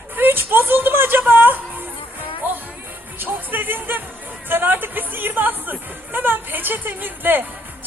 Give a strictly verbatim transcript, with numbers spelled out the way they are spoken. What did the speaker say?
Üç, bozuldu mu acaba? Oh, çok sevindim. Sen artık bir sihirbazsın. Hemen peçetemizle.